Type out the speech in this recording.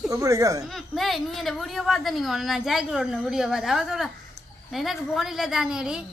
எப்படி? நீ இந்த வீடியோ பார்த்த நீங்க நான் ஜாக்கிரோட வீடியோ பார்த்து அவ சொல்ற எனக்கு போன் இல்லை தானேடி.